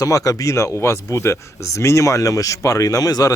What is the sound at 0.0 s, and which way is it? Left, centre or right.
Speech, left.